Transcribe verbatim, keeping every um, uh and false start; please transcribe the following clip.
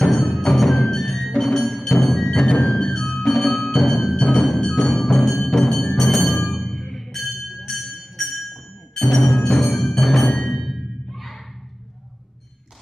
(no speech)